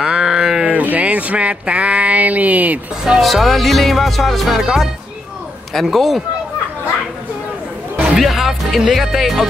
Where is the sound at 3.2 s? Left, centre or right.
Centre.